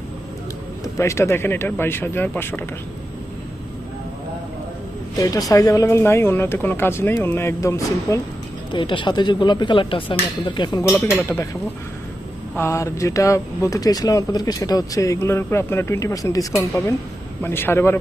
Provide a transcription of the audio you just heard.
তো প্রাইসটা দেখেন, এটার 22,500 টাকা। তো এটা সাইজ অ্যাভেলেবেল নাই, অন্যতে কোনো কাজ নেই, অন্য একদম সিম্পল। তো এটার সাথে যে গোলাপি কালারটা আছে, আমি আপনাদেরকে এখন গোলাপি কালারটা দেখাবো। আর যেটা বলতে চেয়েছিলাম আপনাদেরকে সেটা হচ্ছে এগুলোর উপর আপনারা 20% ডিসকাউন্ট পাবেন, মানে 12.5।